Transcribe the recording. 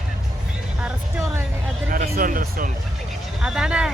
Restaurant. Restaurant. അതാണ്.